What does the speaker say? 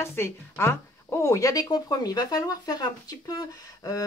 C'est, hein, oh, il y a des compromis. Il va falloir faire un petit peu.